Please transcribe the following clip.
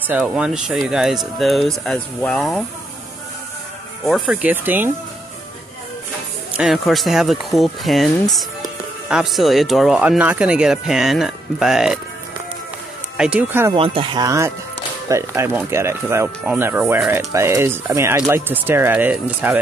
So I wanted to show you guys those as well, or for gifting. And of course they have the cool pins. Absolutely adorable. I'm not going to get a pin, but I do kind of want the hat, but I won't get it because I'll never wear it. But it is, I mean, I'd like to stare at it and just have it.